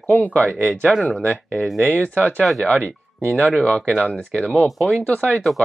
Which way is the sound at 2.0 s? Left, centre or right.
Right.